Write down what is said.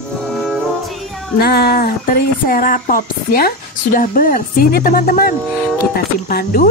Nah, Triceratopsnya sudah bersih nih teman-teman. Kita simpan dulu.